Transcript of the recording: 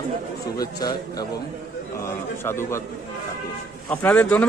শুভেচ্ছা এবং সাধুবাদ থাকলো। আপনাদের ধন্যবাদ।